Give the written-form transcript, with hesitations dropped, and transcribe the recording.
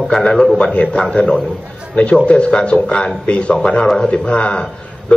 กันและลดอุบัติเหตุทางถนน ในช่วงเทศกาลสงกรานต์ปี 2555 โดย